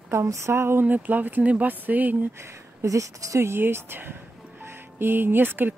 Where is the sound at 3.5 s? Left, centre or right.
Right.